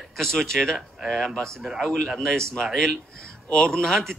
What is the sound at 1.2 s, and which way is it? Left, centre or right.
Speech, centre.